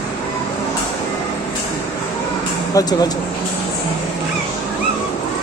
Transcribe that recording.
കഴിച്ചോ കഴിച്ചോ.